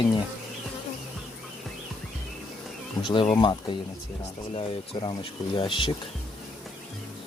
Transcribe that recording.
Ні. Можливо, матка є на цій рамочці. Вставляю цю рамочку в ящик.